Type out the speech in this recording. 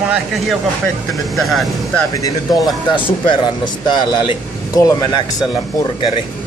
Mä oon ehkä hiukan pettynyt tähän, että tää piti nyt olla tää superannos täällä, eli 3 XL burgeri.